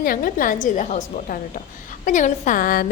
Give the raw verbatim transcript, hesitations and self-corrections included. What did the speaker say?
ഞങ്ങൾ പ്ലാൻ ചെയ്ത ഹൗസ് ബോട്ടാണ് കേട്ടോ. അപ്പോൾ ഞങ്ങൾ ഫാമിലി.